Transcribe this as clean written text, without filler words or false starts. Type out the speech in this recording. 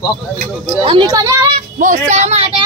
हम निकले आवे। મૌસા માટે.